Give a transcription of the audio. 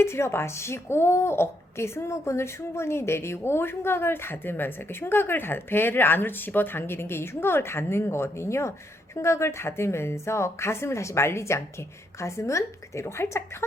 들여 마시고 어깨 승모근을 충분히 내리고 흉곽을 닫으면서, 이렇게 흉곽을 배를 안으로 집어 당기는 게 이 흉곽을 닫는 거거든요. 흉곽을 닫으면서 가슴을 다시 말리지 않게 가슴은 그대로 활짝 펴.